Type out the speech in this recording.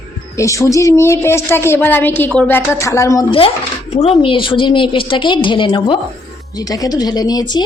এই সুজির মিহি পেস্টটাকে এবার আমি কি করব, একটা থালার মধ্যে পুরো সুজির মিহি পেস্টটাকে ঢেলে নেব। সুজিটাকে তো ঢেলে নিয়েছি।